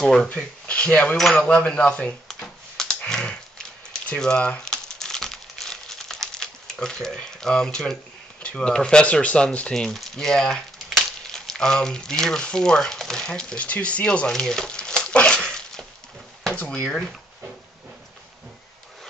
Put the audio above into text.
Score. Yeah, we won 11-0. To okay. The Professor Son's team. Yeah. The year before, what the heck? There's two seals on here. That's weird.